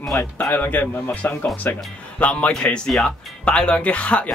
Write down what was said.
唔係大量嘅唔係陌生角色啊！嗱，唔係歧視啊，大量嘅黑人。